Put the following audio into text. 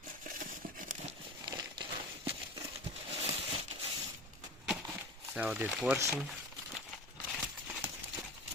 Це один поршень.